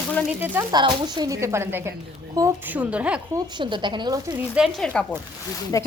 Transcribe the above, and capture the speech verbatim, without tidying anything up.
এগুলো নিতে চান তারা অবশ্যই নিতে পারেন। দেখেন খুব সুন্দর, হ্যাঁ খুব সুন্দর। দেখেন এগুলো হচ্ছে রিজেন্টের কাপড়। দেখেন।